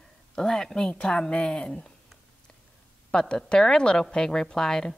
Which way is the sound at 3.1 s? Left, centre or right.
Centre.